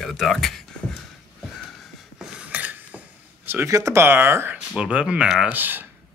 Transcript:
Got a duck. So we've got the bar, a little bit of a mess.